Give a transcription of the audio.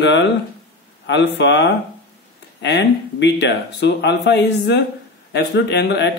Angle alpha and beta. So alpha is the absolute angle at